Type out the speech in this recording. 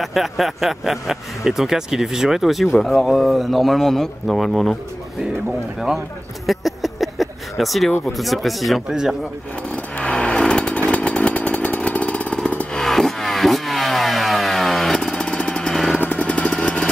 Et ton casque, il est fissuré toi aussi ou pas? Alors normalement non. Normalement non. Mais bon, on verra. Merci Léo pour toutes ces précisions. Avec plaisir.